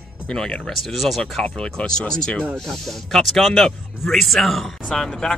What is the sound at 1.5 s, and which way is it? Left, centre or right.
Speech, centre.